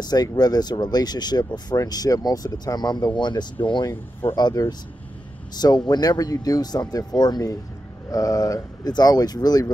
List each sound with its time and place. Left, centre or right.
0.0 s speech: left
1.8 s speech: left
3.2 s speech: left
4.2 s speech: left
5.5 s speech: left